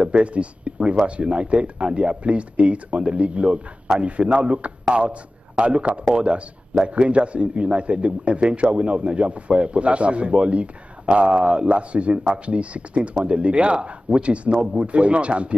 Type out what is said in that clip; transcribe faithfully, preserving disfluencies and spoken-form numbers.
The best is Rivers United, and they are placed eighth on the league log. And if you now look out, uh, look at others like Rangers United, the eventual winner of Nigerian Professional Football League uh, last season, actually sixteenth on the league yeah. log, which is not good for a It's not. champion.